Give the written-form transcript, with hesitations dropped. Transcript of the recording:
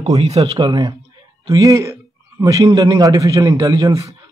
को ही सर्च कर रहे हैं। तो ये machine learning, artificial intelligence.